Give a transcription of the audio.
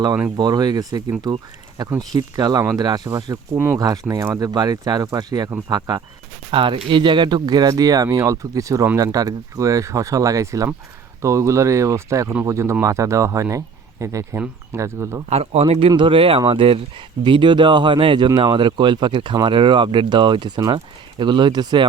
অনেক বড় হয়ে গেছে, কিন্তু এখন শীতকাল, আমাদের আশেপাশে কোনো ঘাস নেই, আমাদের বাড়ির চারপাশে এখন ফাঁকা। আর এই জায়গাটুকু ঘেরা দিয়ে আমি অল্প কিছু রমজান টার্গেট করে শশা লাগাইছিলাম, তো ওইগুলোর এই অবস্থা, এখন পর্যন্ত মাচা দেওয়া হয় নাই। এই দেখেন গাছগুলো। আর অনেক দিন ধরে আমাদের ভিডিও দেওয়া হয় না, এজন্য আমাদের কোয়েল পাখির খামারেরও আপডেট দেওয়া হইতেছে না। এগুলো হইতেছে।